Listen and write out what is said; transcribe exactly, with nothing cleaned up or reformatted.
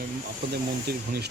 আপনাদের মন্ত্রীর ঘনিষ্ঠ।